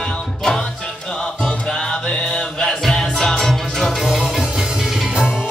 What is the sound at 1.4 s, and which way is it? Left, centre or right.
Music, centre.